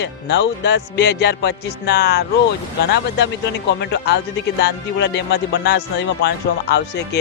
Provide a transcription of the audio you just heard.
9/10/2025ના રોજ ઘણા બધા મિત્રોની કોમેન્ટો આવતી હતી કે દાંતીવાડા ડેમમાંથી બનાસ નદીમાં પાણી છોડવામાં આવશે કે.